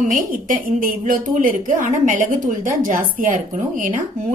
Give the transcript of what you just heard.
இந்த இவ்வளோ தூள் இருக்கு, ஆனா மிளகு தூள் தான் ஜாஸ்தியா இருக்கணும். ஏன்னா